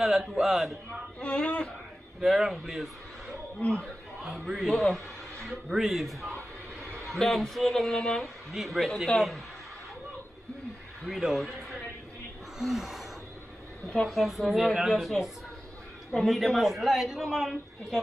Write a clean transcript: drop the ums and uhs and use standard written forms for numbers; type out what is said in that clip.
Dollar too hard. The wrong place. Breathe. Breathe. Breathe. Tom, slow down now, man. Deep breath, take in. Breathe out. You can do this. Need dem a slide, you know, man.